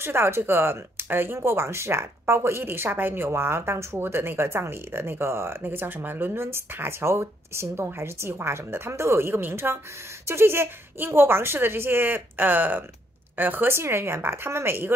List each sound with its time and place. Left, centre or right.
0.0 s speech: right